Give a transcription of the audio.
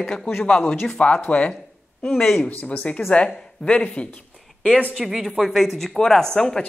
Cujo valor de fato é 1/2. Se você quiser, verifique. Este vídeo foi feito de coração para te